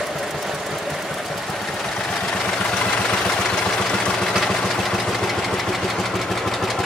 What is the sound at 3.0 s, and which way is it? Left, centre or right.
Vehicle, centre.